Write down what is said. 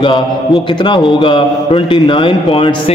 वो कितना होगा? 29.6।